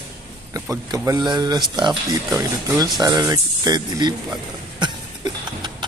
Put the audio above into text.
Napagkamala na staff dito, inutusan na ng tent ilipat.